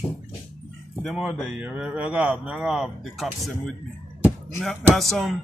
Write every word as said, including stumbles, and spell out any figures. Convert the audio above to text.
Them out there here, we, we have, I have the cops them with me. Me, me have some.